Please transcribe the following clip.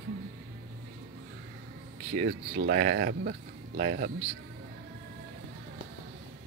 Kids Labs.